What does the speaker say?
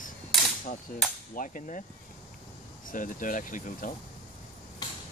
It's hard to wipe in there, so the dirt actually built up.